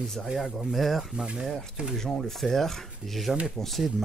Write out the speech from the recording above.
Mes arrière-grand-mères, ma mère, tous les gens le faire. Et j'ai jamais pensé de.